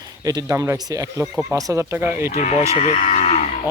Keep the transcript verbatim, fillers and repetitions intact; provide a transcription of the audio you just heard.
এটির দাম রাখছি এক লক্ষ পাঁচ হাজার টাকা। এটির বয়স হবে।